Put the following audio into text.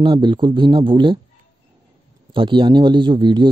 बिल्कुल भी ना भूलें, ताकि आने वाली जो वीडियो।